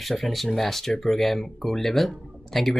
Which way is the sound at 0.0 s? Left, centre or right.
Centre.